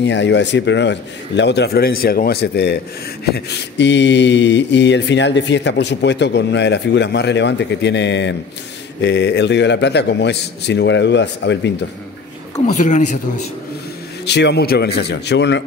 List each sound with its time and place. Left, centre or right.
0.0 s mantra: left
12.6 s speech: left
14.2 s mantra: left